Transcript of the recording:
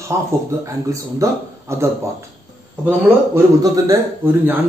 Half of the angles on the other part. അപ്പൊ നമ്മൾ ഒരു വൃത്തത്തിന്റെ ഒരു ഞാൻ